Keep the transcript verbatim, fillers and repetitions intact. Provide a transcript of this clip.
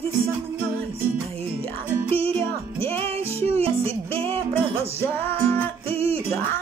Со мной, знаю я наперед, не ищу я себе провожатых.